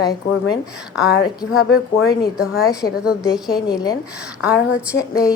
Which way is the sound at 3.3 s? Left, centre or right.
Centre.